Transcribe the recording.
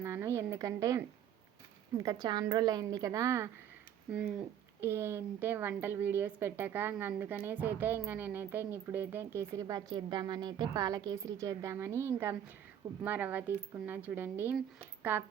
ఎందుకంటే ఇంకా చాలా రోజులు అయింది కదా ఏంటే వంటలు వీడియోస్ పెట్టాక, ఇంక అందుకనేసి అయితే ఇంకా నేనైతే ఇంక ఇప్పుడైతే కేసరి బాత్ చేద్దామని అయితే పాల కేసరి చేద్దామని ఇంకా ఉప్మా రవ్వ తీసుకున్నా చూడండి.